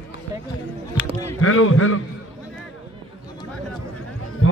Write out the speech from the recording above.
Hello hello.